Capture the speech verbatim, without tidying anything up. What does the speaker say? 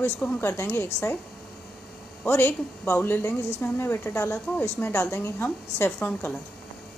इसको हम कर देंगे एक साइड और एक बाउल ले लेंगे जिसमें हमने बैटर डाला था और इसमें डाल देंगे हम सेफ्रॉन कलर।